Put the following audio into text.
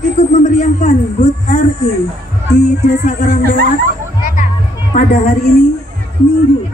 Ikut memeriahkan HUT RI di Desa Karangdewa pada hari ini, Minggu.